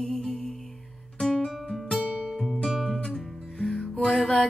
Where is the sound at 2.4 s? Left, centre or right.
Centre.